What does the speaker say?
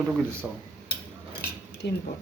কতটুকু দিছো? 3 পট।